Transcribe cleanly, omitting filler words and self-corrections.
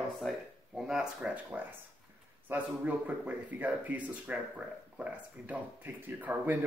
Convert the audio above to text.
Calcite will not scratch glass. So that's a real quick way if you got a piece of scrap glass. I mean, don't take it to your car window.